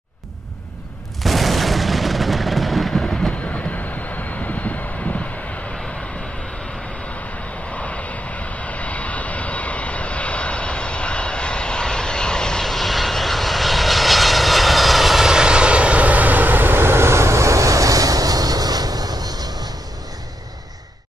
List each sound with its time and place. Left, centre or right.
1.2 s artillery fire: centre
3.7 s vehicle: left
7.7 s vehicle: centre; by 19.5 s right